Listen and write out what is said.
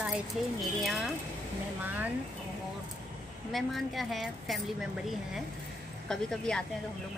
आए थे मेरे यहाँ मेहमान, और मेहमान क्या है, फैमिली मेम्बर ही हैं। कभी कभी आते हैं तो हम लोग।